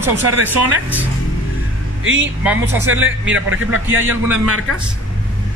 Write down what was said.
A usar de Sonax y vamos a hacerle, mira, por ejemplo, aquí hay algunas marcas.